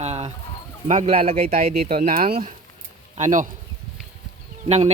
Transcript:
Maglalagay tayo dito ng ano, ng